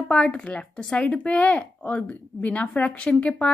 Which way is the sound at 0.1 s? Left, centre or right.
Centre.